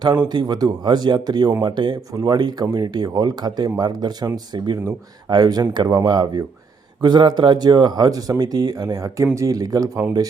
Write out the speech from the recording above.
98થી વધુ હજ યાત્રીઓ માટે ફુલવાડી કમ્યુનિટી હોલ ખાતે માર્ગદર્શન શિબિરનું આયોજન કરવામાં આવ્યું. ગુજરાત રાજ્ય હજ સમિતિ અને હકીમજી લીગલ ફાઉન્ડેશન.